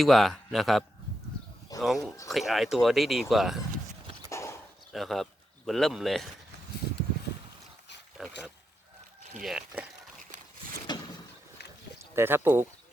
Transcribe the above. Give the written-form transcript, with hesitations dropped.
กว่านะครับ น้องขยายตัวได้ดีกว่า นะครับมันเริ่มเลย นะครับ เนี่ย แต่ถ้าปลูก